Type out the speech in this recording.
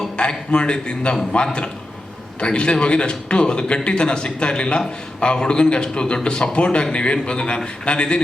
Act ಮಾಡಿದ್ದಿಂದ ಮಾತ್ರ. ಇಲ್ಲದೆ ಹೋಗಿದ್ರೆ ಅಷ್ಟು ಅದು ಗಟ್ಟಿತನ ಸಿಗ್ತಾ ಇರಲಿಲ್ಲ. ಆ ಹುಡುಗನಿಗೆ ಅಷ್ಟು ದೊಡ್ಡ ಸಪೋರ್ಟ್ ಆಗಿ ನೀವೇನು ಬಂದ್ರೆ ನಾನು ಇದ್ದೀನಿ.